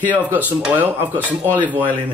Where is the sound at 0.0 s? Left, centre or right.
Right.